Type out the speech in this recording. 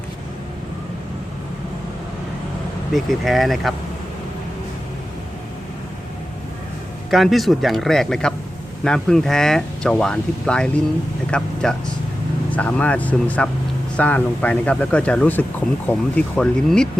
นี่คือแท้นะครับ การพิสูจน์อย่างแรกนะครับ น้ำผึ้งแท้จะหวานที่ปลายลิ้นนะครับ จะ สามารถซึมซับซ่านลงไปนะครับ แล้วก็จะรู้สึกขมๆที่โคนลิ้นนิด